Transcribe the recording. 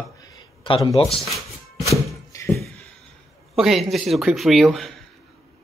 carton box. Okay, this is a quick review.